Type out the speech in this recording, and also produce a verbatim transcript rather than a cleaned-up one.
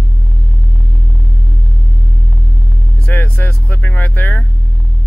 You say it says clipping right there?